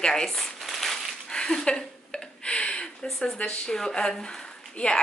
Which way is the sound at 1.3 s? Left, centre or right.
Centre.